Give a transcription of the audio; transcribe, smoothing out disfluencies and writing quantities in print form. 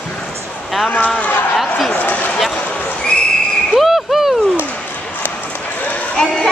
Er meget er din. Ja. Woohoo!